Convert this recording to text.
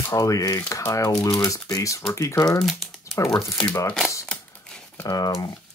Probably a Kyle Lewis base rookie card. It's probably worth a few bucks.